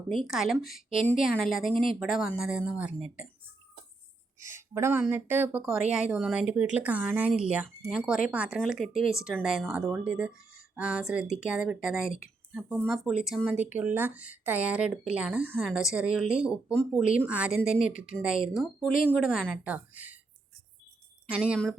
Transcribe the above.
ഈ കലം എന്റെ ആണല്ലോ, അതെങ്ങനെ ഇവിടെ വന്നതെന്ന് പറഞ്ഞിട്ട്. ഇവിടെ വന്നിട്ട് ഇപ്പോൾ കുറേ ആയി തോന്നുന്നു, എന്റെ വീട്ടിൽ കാണാനില്ല. ഞാൻ കുറേ പാത്രങ്ങൾ കെട്ടി വെച്ചിട്ടുണ്ടായിരുന്നു, അതുകൊണ്ട് ഇത് ശ്രദ്ധിക്കാതെ വിട്ടതായിരിക്കും. അപ്പോൾ ഉമ്മ പുളിച്ചമ്മന്തിക്കുള്ള തയ്യാറെടുപ്പിലാണ്. കണ്ടോ, ചെറിയുള്ളി ഉപ്പും പുളിയും ആദ്യം തന്നെ ഇട്ടിട്ടുണ്ടായിരുന്നു. പുളിയും കൂടെ വേണം കേട്ടോ. അങ്ങനെ നമ്മൾ.